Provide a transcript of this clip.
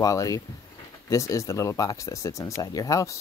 Quality. This is the little box that sits inside your house.